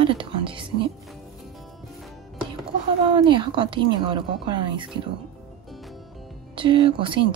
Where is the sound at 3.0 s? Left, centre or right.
Centre.